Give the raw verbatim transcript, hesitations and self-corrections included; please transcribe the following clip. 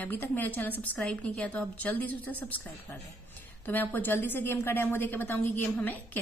अभी तक मेरा चैनल सब्सक्राइब नहीं किया तो आप जल्दी से उसे सब्सक्राइब कर दें। तो मैं आपको जल्दी से गेम का डेमो देके बताऊंगी गेम हमें।